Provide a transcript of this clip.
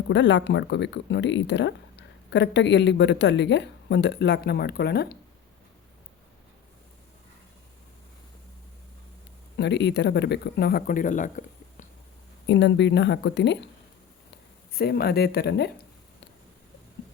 ಕೂಡ ಲಾಕ್ ಮಾಡ್ಕೋಬೇಕು. ನೋಡಿ, ಈ ಥರ ಕರೆಕ್ಟಾಗಿ ಎಲ್ಲಿಗೆ ಬರುತ್ತೋ ಅಲ್ಲಿಗೆ ಒಂದು ಲಾಕ್ನ ಮಾಡ್ಕೊಳ್ಳೋಣ. ನೋಡಿ, ಈ ಥರ ಬರಬೇಕು ನಾವು ಹಾಕ್ಕೊಂಡಿರೋ ಲಾಕ್. ಇನ್ನೊಂದು ಬೀಡನ್ನ ಹಾಕ್ಕೋತೀನಿ. ಸೇಮ್ ಅದೇ ಥರನೇ.